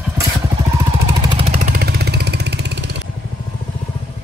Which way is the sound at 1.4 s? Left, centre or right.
Right.